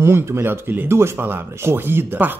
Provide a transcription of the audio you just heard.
Muito melhor do que ler. Duas palavras. Corrida.